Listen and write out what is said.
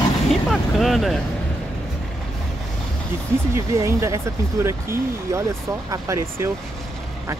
Que bacana! Difícil de ver ainda essa pintura aqui e olha só, apareceu.